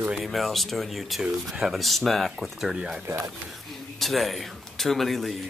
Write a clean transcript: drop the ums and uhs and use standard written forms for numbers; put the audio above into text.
Doing emails, doing YouTube, having a snack with the dirty iPad. Today, too many leads.